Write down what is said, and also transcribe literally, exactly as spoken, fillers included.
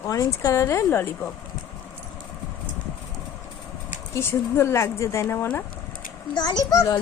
Orange কালারের lollipop, কি সুন্দর লাগছে, তাই না মনা? ললিপপ।